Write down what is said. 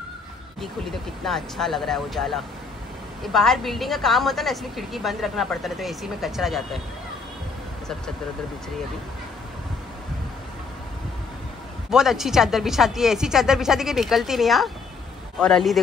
खिड़की खुली तो कितना अच्छा लग रहा है उजाला। ये बाहर बिल्डिंग का काम होता है ना, इसलिए खिड़की बंद रखना पड़ता है, तो एसी में कचरा जाता है। सब चादर उधर बिछ रही है अभी। बहुत अच्छी चादर बिछाती है, ऐसी चादर बिछाती है कि निकलती नहीं। हाँ, और अली।